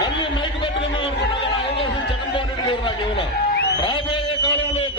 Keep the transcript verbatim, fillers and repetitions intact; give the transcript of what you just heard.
మళ్ళీ మైక్ పెట్టుకుందాం అనుకున్నా కానీ అవకాశం జగన్మోహన్ రెడ్డి గారు నాకు ఇవ్వలే. రాబోయే కాలంలో.